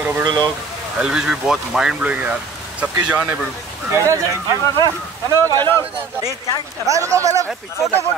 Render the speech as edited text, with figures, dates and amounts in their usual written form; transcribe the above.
बेड़ू लोग, एलविश भी बहुत माइंड ब्लोइंग है यार, सबकी जान है बेड़ू। हेलो भाई लोग, भाई रुको पहले फोटो।